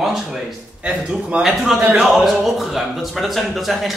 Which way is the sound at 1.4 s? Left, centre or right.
Centre.